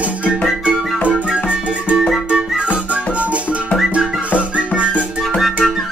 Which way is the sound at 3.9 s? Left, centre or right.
Right.